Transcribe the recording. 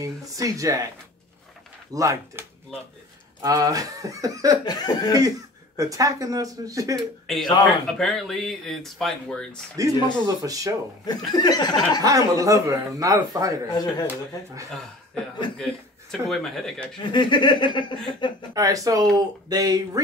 C-Jack liked it. Loved it. He's attacking us and shit. Hey, apparently it's fighting words. These muscles are for show. I am a lover. I'm not a fighter. How's your head? Is it okay? Yeah, I'm good. Took away my headache, actually. All right, so they